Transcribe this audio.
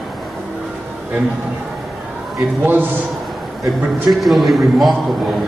And it was a particularly remarkable